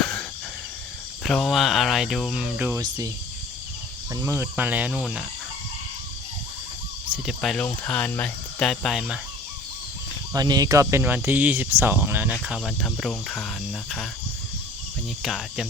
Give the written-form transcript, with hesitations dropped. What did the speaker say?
เพราะว่าอะไร ดูสิ มันมืดมาแล้วนู่นน่ะ สิได้ไปโรงทานไหม จะได้ไปไหม วันนี้ก็เป็นวันที่ 22 แล้วนะคะ วันทำโรงทานนะคะ บรรยากาศยาม